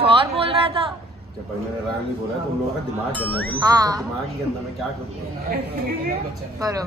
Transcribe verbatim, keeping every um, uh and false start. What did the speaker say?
और बोल रहा था। जब भाई मैंने रानी बोला, तुम लोगों का दिमाग गंदा, तुम हाँ। दिमाग ही गंदा, मैं क्या करूँ? बरोबर।